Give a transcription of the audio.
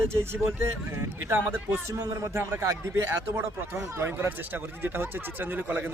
চেয়েছি বলতে এটা আমাদের পশ্চিমবঙ্গের মধ্যে আমরা কাকদ্বীপে এত বড় প্রথম ড্রয়িং করার চেষ্টা করছি, যেটা হচ্ছে চিত্রাঞ্জলি কলাকেন্দ্র।